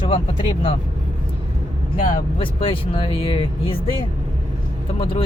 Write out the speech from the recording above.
Що вам потрібно для безпечної їзди. Тому, друзі,